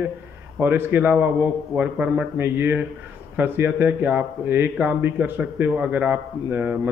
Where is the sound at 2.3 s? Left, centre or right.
Right.